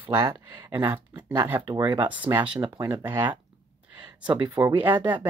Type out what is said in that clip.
Flat and not have to worry about smashing the point of the hat. So before we add that